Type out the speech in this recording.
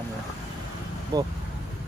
Bo.